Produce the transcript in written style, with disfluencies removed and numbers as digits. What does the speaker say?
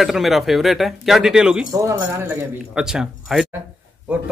Pattern मेरा favourite है। क्या डिटेल होगी? दो लगाने लगे अभी। अच्छा, हाइट। और।